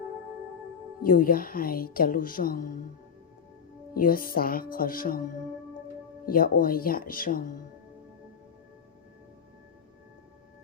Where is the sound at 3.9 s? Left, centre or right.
Left.